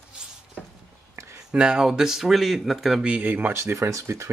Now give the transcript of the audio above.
Now, there's really not gonna be a much difference between